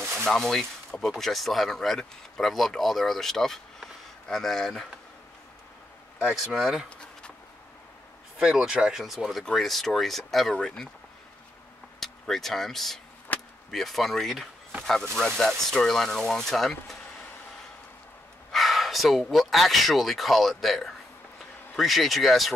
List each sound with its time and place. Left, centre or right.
0.2 s speech: centre
6.2 s speech: centre
8.4 s speech: centre
12.0 s speech: centre
13.3 s chop: left
13.7 s speech: centre
18.5 s speech: centre